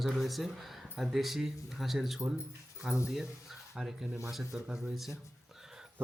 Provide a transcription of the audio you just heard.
রয়েছে, আর দেশি হাঁসের ঝোল আলু দিয়ে, আর এখানে মাছের তরকারি রয়েছে। তো।